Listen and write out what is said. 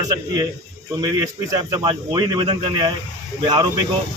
सकती है। तो मेरी एसपी साहब से आज वही निवेदन करने आए, वे आरोपी को।